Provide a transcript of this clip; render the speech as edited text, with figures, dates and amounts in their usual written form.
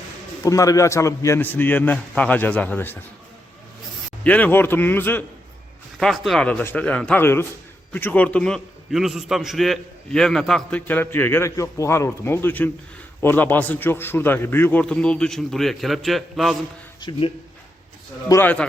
Bunları bir açalım. Yenisini yerine takacağız arkadaşlar. Yeni hortumumuzu taktık arkadaşlar. Yani takıyoruz. Küçük hortumu Yunus Ustam şuraya yerine taktı. Kelepçeye gerek yok. Buhar hortum olduğu için orada basınç yok. Şuradaki büyük hortumda olduğu için buraya kelepçe lazım. Şimdi burayı tak.